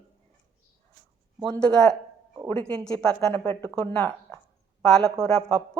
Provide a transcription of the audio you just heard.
ముందుగా ఉడికించి పక్కన పెట్టుకున్న పాలకూర పప్పు.